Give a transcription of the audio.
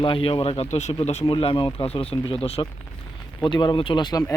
বারাকাতুহু। সুপ্রিয় দর্শক মূল্য, আমি মোহাম্মদ কাউসার হোসেন। প্রিয় দর্শক, প্রতিবার মতো চলে আসলাম।